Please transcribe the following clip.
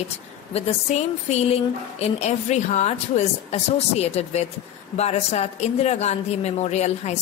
With the same feeling in every heart who is associated with Barasat Indira Gandhi Memorial High